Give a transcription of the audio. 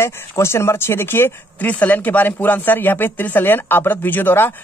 Question number 6 देखिए, त्रिसंलयन के बारे में पूरा आंसर। यहाँ पे त्रिसंलयन आवृत बीजों द्वारा।